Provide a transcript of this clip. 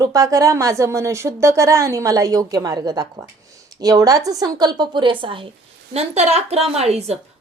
कृपा करा, माझं मन शुद्ध करा आणि मला योग्य मार्ग दाखवा. एवढाच संकल्प पुरेसा आहे. नंतर 11 माळी जप.